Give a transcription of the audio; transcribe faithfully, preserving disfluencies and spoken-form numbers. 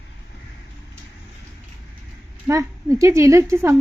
Ma, ke ji le ki sam.